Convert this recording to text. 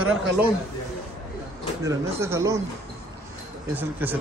Agarrar jalón. Miren, ese jalón es el que se